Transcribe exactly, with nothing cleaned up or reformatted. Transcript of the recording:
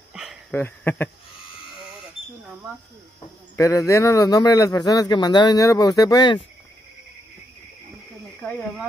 Pero, Ahora sí, nomás. Sí. Pero denos los nombres de las personas que mandaron dinero para usted, pues. Se me cae mal.